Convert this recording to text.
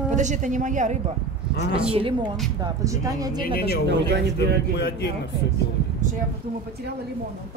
Подожди, это не моя рыба. Ага. Не, лимон, да. Подожди, Таня отдельно должна Не-не-не, у быть. Тани две Мы отдельно все делали. Потому что я подумала, потеряла лимон. Он